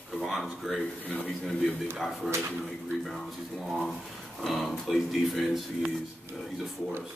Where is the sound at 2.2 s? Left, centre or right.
Right.